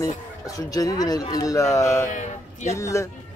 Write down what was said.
Suggeritemi il.